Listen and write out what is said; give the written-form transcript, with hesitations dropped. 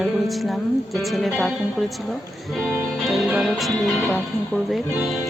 করেছিলাম যে ছেলে পারফর্ম করেছিল, তো এইবারও ছেলে পারফর্ম করবে।